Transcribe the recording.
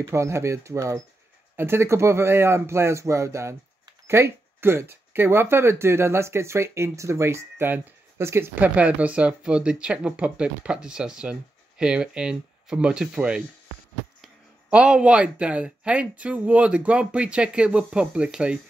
Put on heavy as well. And take a couple of AI players well then. Okay, good. Okay, without further ado then, let's get straight into the race then. Let's get prepared ourselves for the Czech Republic practice session here in for Moto3. Alright then, heading toward the Grand Prix Czech Republic.